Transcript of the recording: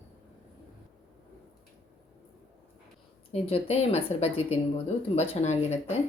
ಇದ್ರ ಜೊತೆ ಮೊಸರು ಬಜ್ಜಿ ತಿನ್ಬೋದು, ತುಂಬ ಚೆನ್ನಾಗಿರುತ್ತೆ.